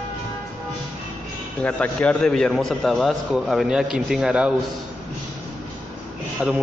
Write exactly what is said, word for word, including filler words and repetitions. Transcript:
En Ataque Arte, Villahermosa, Tabasco, Avenida Quintín Arauz. A los